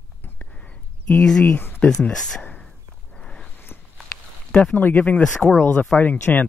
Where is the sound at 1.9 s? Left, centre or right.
Centre.